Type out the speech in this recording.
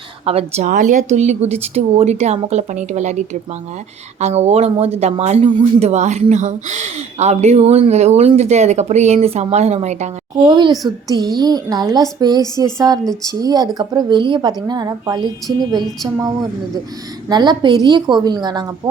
அவள் ஜாலியாக துள்ளி குதிச்சுட்டு ஓடிட்டு அமக்கலை பண்ணிட்டு விளையாடிட்டு இருப்பாங்க. அங்கே ஓடும் போது டமால்னு உழுந்து வாரினா அப்படியே உழுந்துட்டு அதுக்கப்புறம் ஏந்து சமாதானம் ஆயிட்டாங்க. கோவிலை சுற்றி நல்லா ஸ்பேசியஸாக இருந்துச்சு. அதுக்கப்புறம் வெளியே பார்த்திங்கன்னா நல்லா பளிச்சுன்னு வெளிச்சமாகவும் இருந்தது. நல்லா பெரிய கோவிலுங்க. நாங்கள்.